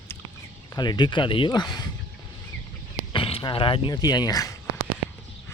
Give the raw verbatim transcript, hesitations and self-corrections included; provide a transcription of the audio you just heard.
ખાલી ઢીકા થઈ ગયો. આ રાજ નથી અહીંયા.